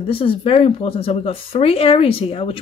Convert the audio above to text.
This is very important. So we've got three Aries here, which